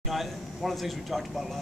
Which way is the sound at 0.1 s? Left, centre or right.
Centre.